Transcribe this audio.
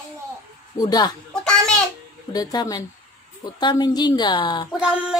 Udah. Utamen. Udah tamen. Utamen jingga. Utamen.